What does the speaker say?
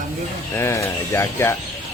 อยากจะ